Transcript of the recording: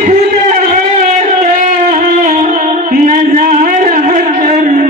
खुदा का नजारा करूं।